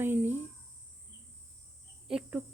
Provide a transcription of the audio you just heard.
হয়নি, একটু।